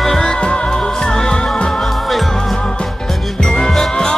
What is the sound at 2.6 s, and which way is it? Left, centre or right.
Music, left.